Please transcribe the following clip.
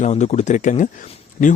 வந்து கொடுத்துருக்காங்க. நியூ.